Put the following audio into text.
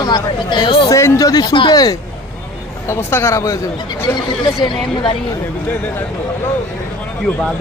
Chain যদি ছুটে অবস্থা খারাপ হয়ে যাবে। এমনি বাড়ি।